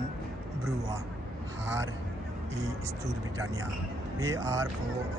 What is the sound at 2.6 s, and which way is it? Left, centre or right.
Speech, centre.